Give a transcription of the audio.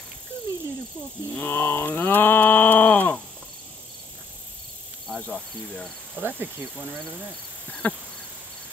Come here, little puppy. No, no! Eyes off key there. Oh, that's a cute one right over there.